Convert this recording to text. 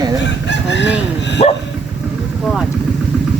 อันนี้ ก่อน